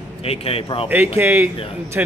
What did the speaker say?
8K probably. 8K, yeah.